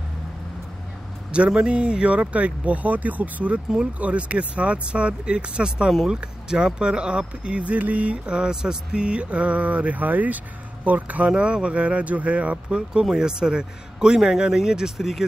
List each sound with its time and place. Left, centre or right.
1.3 s a man's voice: right